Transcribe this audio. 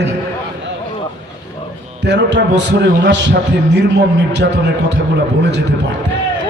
13টা বছরে ওনার সাথে নির্মম নির্যাতনের কথাগুলো বলে যেতে পারতেন।